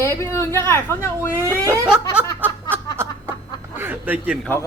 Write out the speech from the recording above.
พี่อึ่งยังอายเขายังอุ๊ย ได้กลิ่นเขา